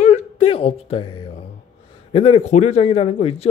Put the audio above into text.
절대 없다예요. 옛날에 고려장이라는 거 있죠?